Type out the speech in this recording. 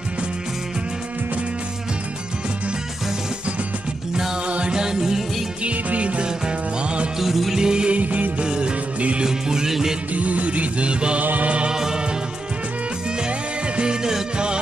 නාඩන් ඉකිබිඳ මාතුරුලේ හිඳ නිලුපුල් නෙතු රිදවා. නෑවෙන.